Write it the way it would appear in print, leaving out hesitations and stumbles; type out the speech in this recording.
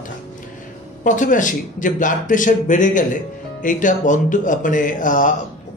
প্রথমে আসি যে ব্লাড প্রেশার বেড়ে গেলে এইটা বন্ধ মানে।